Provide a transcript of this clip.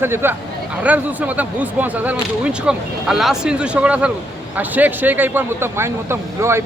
అసలు చెప్తా, హర్రర్ చూస్తే మొత్తం గూస్ బంప్స్. అసలు మనం ఊహించుకోం. ఆ లాస్ట్ సీన్ చూస్తే కూడా అసలు ఆ షేక్ షేక్ అయిపోయి మొత్తం మైండ్ మొత్తం గ్లో అయిపోయి.